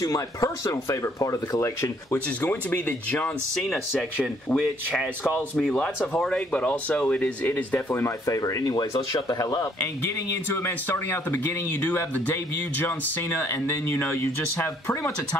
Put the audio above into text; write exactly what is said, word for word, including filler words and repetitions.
To my personal favorite part of the collection, which is going to be the John Cena section, which has caused me lots of heartache, but also it is it is definitely my favorite. Anyways, let's shut the hell up. And getting into it, man, starting out the beginning, you do have the debut John Cena, and then, you know, you just have pretty much a